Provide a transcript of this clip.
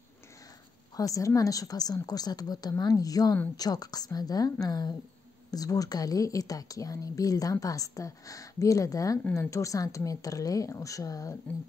Hozir mana shu fasonni ko'rsatib o'taman. Yon chok qismida сборка li etak, ya'ni beldan pastda, belida 4 santimetrli o'sha.